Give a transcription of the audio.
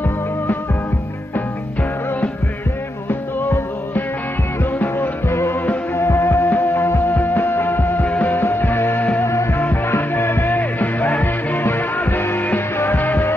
Romperemos todos los portones.